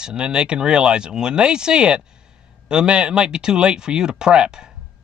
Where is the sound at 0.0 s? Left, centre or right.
Centre.